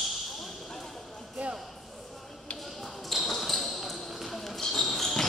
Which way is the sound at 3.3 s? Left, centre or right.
Centre.